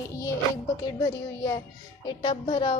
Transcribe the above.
ये एक बकेट भरी हुई है, ये टब भरा।